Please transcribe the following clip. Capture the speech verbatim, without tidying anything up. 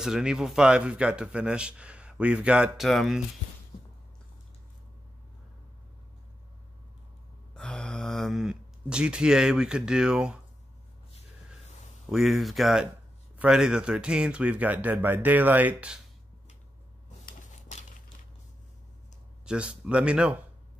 Resident Evil five we've got to finish. We've got um, um, G T A we could do. We've got Friday the thirteenth. We've got Dead by Daylight. Just let me know.